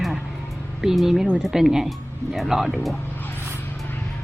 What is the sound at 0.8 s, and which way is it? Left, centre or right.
Speech, centre.